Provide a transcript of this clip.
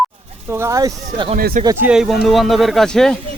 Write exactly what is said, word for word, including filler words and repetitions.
তো গাইস, এখন এসে গেছি এই বন্ধু বান্ধবের কাছে।